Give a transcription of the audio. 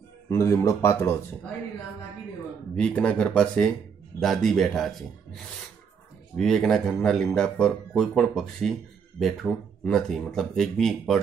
લીમડો પાતળો છે. વિવેકના ઘર પાસે દાદી બેઠા છે. વિવેકના ઘરના લીમડા પર કોઈ પણ પક્ષી બેઠું નથી, મતલબ એક બી બર્ડ.